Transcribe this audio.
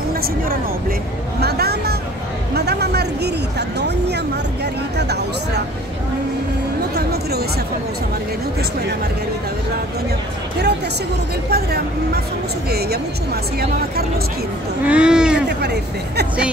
Una señora noble, Madama Margherita, Doña Margarita d'Austria. No creo que sea famosa Margarita, no te suena Margarita, ¿verdad, doña? Pero te aseguro que el padre era más famoso que ella, mucho más, se llamaba Carlos V. ¿Qué te parece? Sí.